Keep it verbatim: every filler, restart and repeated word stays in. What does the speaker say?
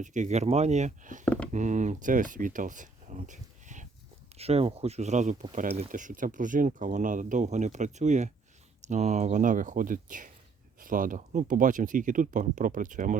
Тільки Германія, це ось Vitals. От. Що я вам хочу зразу попередити, що ця пружинка, вона довго не працює, вона виходить з ладу. Ну, побачимо, скільки тут пропрацює.